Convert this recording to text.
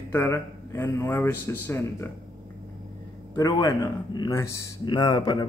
Estar en 960. Pero bueno, no es nada para